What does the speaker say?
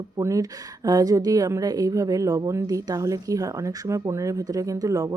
পনির যদি আমরা এইভাবে লবণ দিই তাহলে কি হয়, অনেক সময় পনিরের ভেতরে কিন্তু লবণ।